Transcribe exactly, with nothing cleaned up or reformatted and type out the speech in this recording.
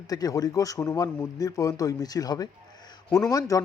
থেকে হরিঘোষ হনুমান মন্দির পর্যন্ত ওই মিছিল হবে। হনুমান জন্ম।